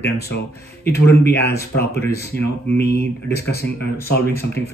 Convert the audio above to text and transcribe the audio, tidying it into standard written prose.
Them, so it wouldn't be as proper as, you know, me discussing, solving something.